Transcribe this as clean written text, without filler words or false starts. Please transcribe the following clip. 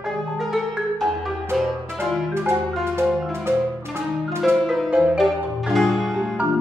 (no speech)